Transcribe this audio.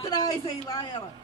Atrás, hein, lá ela.